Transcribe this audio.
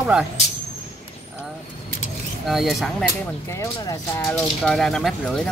Rồi. Giờ sẵn đây cái mình kéo nó ra xa luôn, coi ra 5,5 mét nó.